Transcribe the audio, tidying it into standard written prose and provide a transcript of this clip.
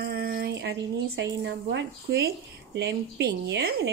Hai, hari ni saya nak buat kuih lempeng ya.